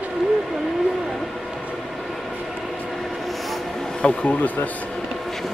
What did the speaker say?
How cool is this?